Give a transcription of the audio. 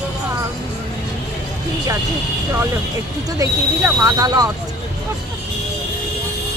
ঠিক আছে, চলো একটু তো দেখিয়ে দিলাম আদালত।